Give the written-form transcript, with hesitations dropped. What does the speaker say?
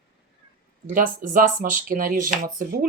Для засмажки наріжемо цибулю.